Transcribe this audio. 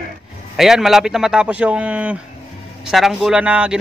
Ayan, malapit na matapos yung saranggola na.